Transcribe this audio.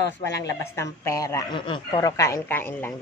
Walang labas ng pera. Puro kain-kain lang.